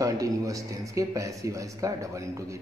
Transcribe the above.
Continuous tense के passive voice का double interrogative.